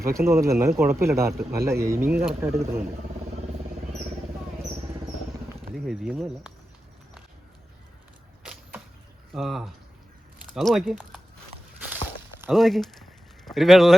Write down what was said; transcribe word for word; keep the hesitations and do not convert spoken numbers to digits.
Perfection തോന്നില്ല, എന്നാലും കുഴപ്പമില്ല. ഡാർട്ട് നല്ല എയിമിങ് കറക്റ്റായിട്ട് കിട്ടുന്നുണ്ട്. വലിയ ഹെവിയൊന്നുമല്ല. ആ, അത് നോക്കി, അത് നോക്കി, ഒരു വെള്ള.